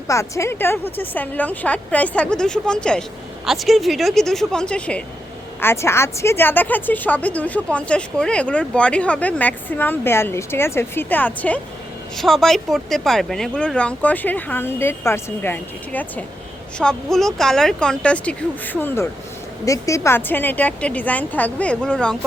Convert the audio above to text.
পাচ্ছেন। এটা হচ্ছে semi long shirt, price থাকবে 250। আজকের ভিডিও কি 250-এর? আচ্ছা, আজকে যা দেখাচ্ছি সবই 250 করে। এগুলোর বডি হবে ম্যাক্সিমাম 42, ঠিক আছে? ফিতে আছে, সবাই পরতে পারবেন। এগুলোর রং কষের 100% গ্যারান্টি, ঠিক আছে? সবগুলো কালার কন্ট্রাস্টই খুব সুন্দর, দেখতেই পাচ্ছেন। এটা একটা ডিজাইন থাকবে, এগুলো রং।